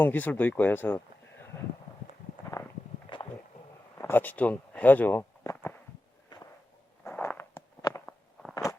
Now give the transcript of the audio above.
기술도 있고 해서 같이 좀 해야죠.